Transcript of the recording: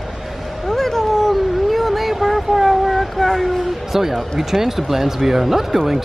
A little new neighbor for our aquarium. So yeah, we changed the plans. We are not going